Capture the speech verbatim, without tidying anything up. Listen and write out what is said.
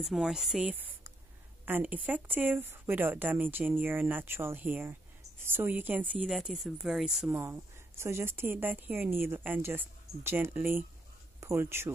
It's more safe and effective without damaging your natural hair. So you can see that it's very small. So just take that hair needle and just gently pull through.